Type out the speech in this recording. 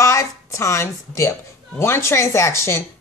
5 times dip. One transaction,